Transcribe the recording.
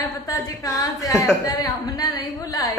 पता जी कहाँ से आए, हम कह रहे हमने नहीं बुलाए।